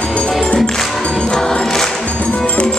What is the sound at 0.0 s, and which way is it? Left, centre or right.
Music, left.